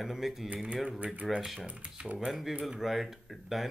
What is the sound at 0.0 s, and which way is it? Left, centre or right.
Speech, centre.